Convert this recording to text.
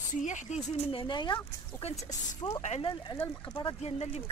السياح دايزين من هنايا وكنتاسفوا على المقبرة ديالنا اللي.